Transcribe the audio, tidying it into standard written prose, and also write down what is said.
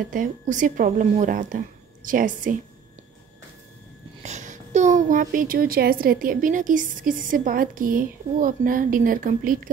रहता है उसे प्रॉब्लम हो रहा था चैस से। तो वहाँ पे जो चैस रहती है बिना किसी से बात किए वो अपना डिनर कंप्लीट।